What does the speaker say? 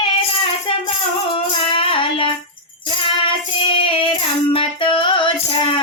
રાસ બહુ વાલા, રાસે રમતો.